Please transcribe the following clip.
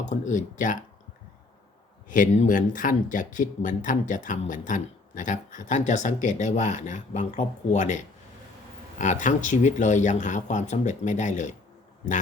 คนอื่นจะ เห็นเหมือนท่านจะคิดเหมือนท่านจะทำเหมือนท่านนะครับ ท่านจะสังเกตได้ว่านะบางครอบครัวเนี่ย ทั้งชีวิตเลยยังหาความสำเร็จไม่ได้เลย นะ